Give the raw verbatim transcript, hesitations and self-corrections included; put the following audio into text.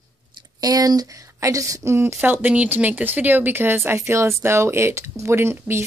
And I just felt the need to make this video because I feel as though it wouldn't be